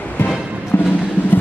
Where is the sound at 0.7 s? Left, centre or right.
Left.